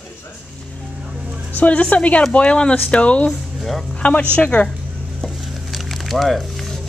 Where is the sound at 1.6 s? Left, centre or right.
Left.